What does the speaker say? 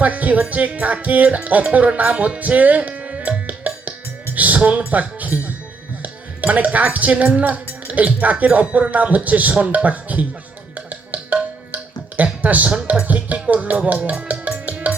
পাখি হচ্ছে কাকের অপর নাম হচ্ছে সোন পাখি। মানে কাক চেনেন না? এই কাকের অপর নাম হচ্ছে সোন পাখি। একটা সোন পাখি কি করলো বাবা?